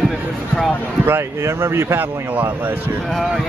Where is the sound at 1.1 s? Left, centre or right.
Right.